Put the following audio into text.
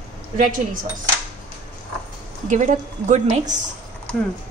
Red chili sauce. Give it a good mix.